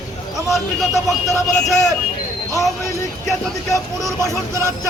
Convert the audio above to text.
আমার বিগত বক্তারা বলেছে, আওয়ামী লীগকে যদি কেউ পুনর্বাসন করার।